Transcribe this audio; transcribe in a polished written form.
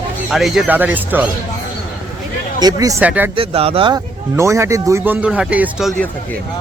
আর এই যে দাদার stall, every Saturday দাদা নৈহাটি দুই বন্ধুর হাটে স্টল দিয়ে থাকে।